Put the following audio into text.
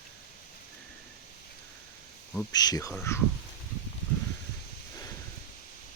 Вообще хорошо.